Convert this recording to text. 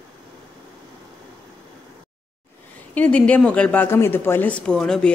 ഇനി ഇതിന്റെ മുകൾ ഭാഗം ഇതുപോലെ സ്പൂൺ